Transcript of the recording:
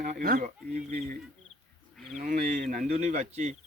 Ibi noni nanduni bacche.